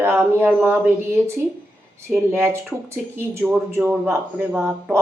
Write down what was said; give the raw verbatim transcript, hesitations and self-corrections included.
আমি আর মা বেরিয়েছি, সে ল্যাজ ঠুকছে কি জোর জোর, বাপরে বাপ।